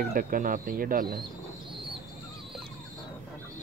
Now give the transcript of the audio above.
एक ढक्कन आपने ये डालना है।